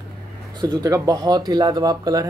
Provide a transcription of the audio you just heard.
इस जूते का बहुत ही लाजवाब कलर है।